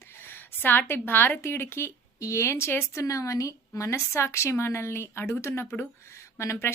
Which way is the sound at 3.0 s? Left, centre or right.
Left.